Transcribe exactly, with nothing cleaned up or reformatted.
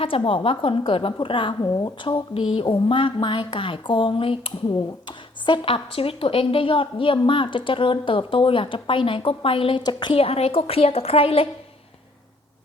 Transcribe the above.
ถ้าจะบอกว่าคนเกิดวันพุธราหูโชคดีโอ้มากมายก่ายกองเลยโอ้โห set up ชีวิตตัวเองได้ยอดเยี่ยมมากจะเจริญเติบโตอยากจะไปไหนก็ไปเลยจะเคลียร์อะไรก็เคลียร์กับใครเลย